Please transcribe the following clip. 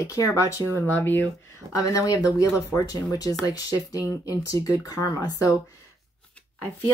They care about you and love you. And then we have the Wheel of Fortune, which is like shifting into good karma. So I feel